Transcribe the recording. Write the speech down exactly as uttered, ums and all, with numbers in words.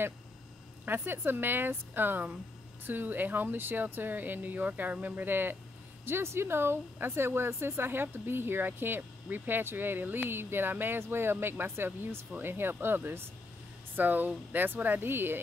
I sent some masks um, to a homeless shelter in New York. I remember that. Just, you know, I said, well, since I have to be here, I can't repatriate and leave, then I may as well make myself useful and help others. So that's what I did.